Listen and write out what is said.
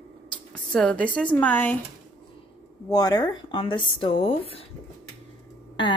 So this is my water on the stove.